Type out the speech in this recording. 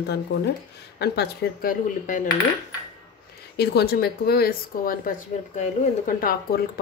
అనుకోండి. అండ్ పచ్చిమిరపకాయలు, ఉల్లిపాయలు అండి. ఇది కొంచెం ఎక్కువే వేసుకోవాలి పచ్చిమిరపకాయలు, ఎందుకంటే ఆకుకూరలకు.